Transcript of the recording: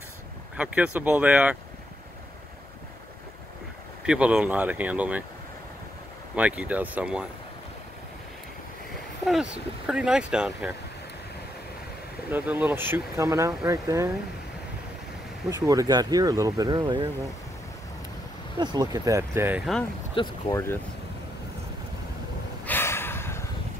How kissable they are. People don't know how to handle me. Mikey does somewhat. That is pretty nice down here. Another little shoot coming out right there. Wish we would have got here a little bit earlier, but just look at that day, huh? It's just gorgeous.